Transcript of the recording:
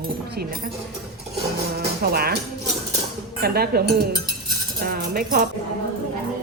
มือทุกชิ้นนะคะ เพราะว่า กันได้เครื่องมือ ไม่ครอบ